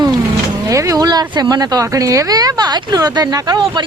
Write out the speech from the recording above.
એવી ઉલાર છે મને તો આઘણી એવી બા એટલું હૃદય ના કરવું પડી.